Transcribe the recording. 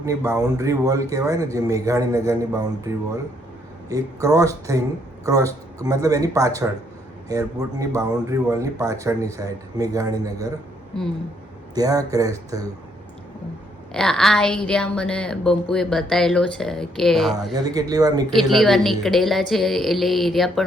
ની boundary wall કહેવાય ને, જે મેઘાણીનગરની બાઉન્ડ્રી વોલ, એ ક્રોસ થઈને, ક્રોસ મતલબ એની પાછળ, એરપોર્ટની બાઉન્ડ્રી વોલની પાછળની સાઈડ મેઘાણીનગર, ત્યાં ક્રેશ થયું. આ એરિયા મને બંપુએ બતાવેલો છે કે હા, ત્યાંથી કેટલી વાર નીકળેલા કેટલી વાર બી છે. નીકળેલા છે, એટલે એરિયા પણ.